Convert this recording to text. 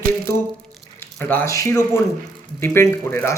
কিন্তু রাশির ওপর ডিপেন্ড করে।